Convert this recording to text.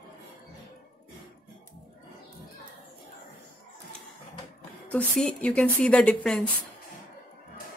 So see, you can see the difference.